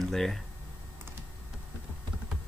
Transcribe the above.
There.